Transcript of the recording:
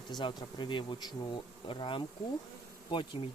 Завтра прививочну рамку, потім.